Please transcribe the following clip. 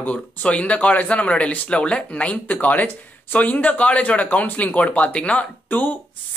So இந்த college தான் நம்மளோட லிஸ்ட்ல உள்ள 9th college. So இந்த காலேஜோட கவுன்சிலிங் கோட் பார்த்தீங்கன்னா 2.